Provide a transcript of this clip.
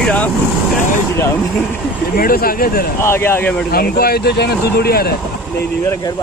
Ram Ram. Meadows आ गया तेरा? आ गया, आ गया मेडोस। हमको आए तो जाना, तू थोड़ी आ रहा है। नहीं, मेरा घर।